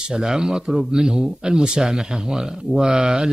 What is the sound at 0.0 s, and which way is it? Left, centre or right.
Speech, centre.